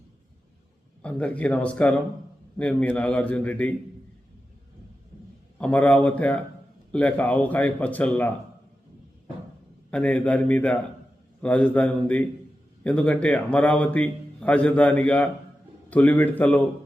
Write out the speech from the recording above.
అందరికీ నమస్కారం. నేను మీ నాగార్జున రెడ్డి. అమరావతి లేక ఆవకాయ పచ్చళ్ళ అనే దాని మీద రాజధాని ఉంది. ఎందుకంటే అమరావతి రాజధానిగా తొలి విడతలో.